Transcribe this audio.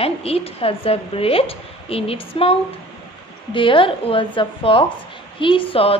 And it has a bread in its mouth. There was a fox. He saw.